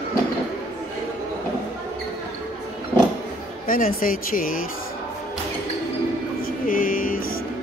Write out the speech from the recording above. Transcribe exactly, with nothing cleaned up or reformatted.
And then say cheese. Cheese.